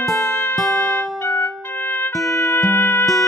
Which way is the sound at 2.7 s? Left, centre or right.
Left.